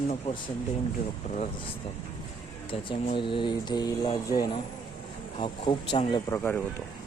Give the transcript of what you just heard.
99% MD doctor असतात. त्याच्यामुळे इथे इलाज जो आहे ना, हा खूप चांगल्या प्रकारे होतो.